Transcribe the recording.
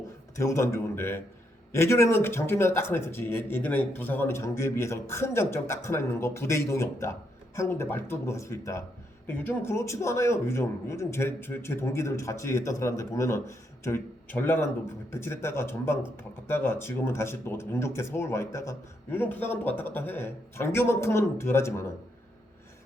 대우도 안 좋은데. 예전에는 그 장점이 하나 딱 하나 있었지. 예전에 부사관이 장교에 비해서 큰 장점 딱 하나 있는 거, 부대 이동이 없다. 한 군데 말뚝으로 갈 수 있다. 근데 요즘은 그렇지도 않아요. 요즘 제 동기들 같이 했던 사람들 보면은 저희 전라남도 배치됐다가 전방 갔다가 지금은 다시 또 운 좋게 서울 와 있다가 요즘 부사관도 왔다 갔다 해. 장교만큼은 덜하지만은.